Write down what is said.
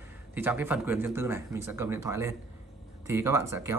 Thì trong cái phần quyền riêng tư này mình sẽ cầm điện thoại lên thì các bạn sẽ kéo.